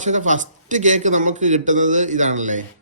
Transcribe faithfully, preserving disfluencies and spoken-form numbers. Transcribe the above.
First cake നമുക്ക് കിട്ടുന്നത് ഇതാണല്ലേ?